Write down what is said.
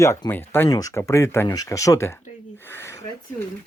Як ми? Танюшка, привіт, Танюшка, що ти? Привіт. Працюємо.